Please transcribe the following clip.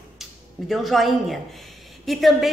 Me dê um joinha. E também